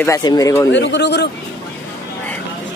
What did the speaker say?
पैसे मेरे को नहीं। रुक रुक रुक।